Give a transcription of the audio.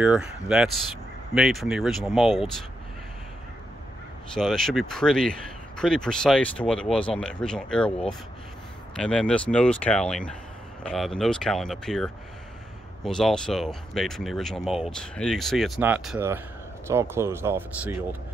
Here, that's made from the original molds. So that should be pretty precise to what it was on the original Airwolf. And then this nose cowling, the nose cowling up here was also made from the original molds. And you can see it's not, it's all closed off, it's sealed.